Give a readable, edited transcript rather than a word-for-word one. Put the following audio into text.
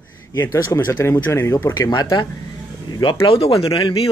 Y entonces comenzó a tener muchos enemigos porque mata. Yo aplaudo cuando no es el mío.